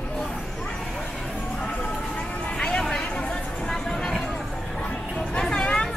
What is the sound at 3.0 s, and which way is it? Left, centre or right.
Chatter, centre.